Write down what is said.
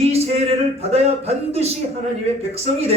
이 세례를 받아야 반드시 하나님의 백성이.